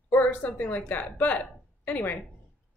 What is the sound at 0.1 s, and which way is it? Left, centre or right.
Speech, left.